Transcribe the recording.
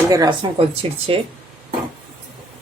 வந்து ரசம் கொதிச்சிடுச்சு.